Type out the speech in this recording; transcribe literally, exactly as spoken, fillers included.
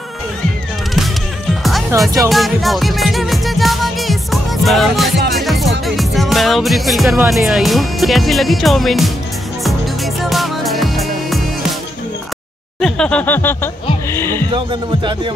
हाँ, चाउमीन भी बहुत अच्छी है। मैं मैं अब रिफिल करवाने आई हूँ। कैसी लगी चाउमीन? रुक जाओ, गंद मचा दिया।